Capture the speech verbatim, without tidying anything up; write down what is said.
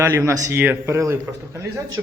Далі в нас є перелив просто в каналізацію.